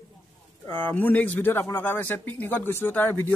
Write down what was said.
মোৰ নেক্সট ভিডিঅ'ত আপোনালোকে পাইছে পিকনিকত গৈছিলোঁ, তাৰ ভিডিঅ'।